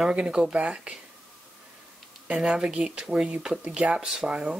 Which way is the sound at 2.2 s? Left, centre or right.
Centre.